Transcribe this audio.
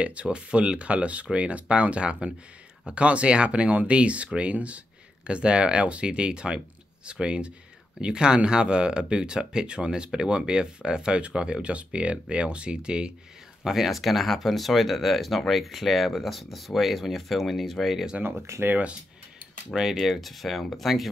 To a full colour screen. That's bound to happen. I can't see it happening on these screens because they're LCD type screens. You can have a boot up picture on this, but it won't be a photograph, it will just be the LCD. I think that's going to happen. Sorry that it's not very clear, but that's the way it is when you're filming these radios. They're not the clearest radio to film. But thank you.